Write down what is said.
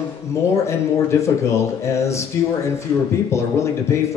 More and more difficult as fewer and fewer people are willing to pay for.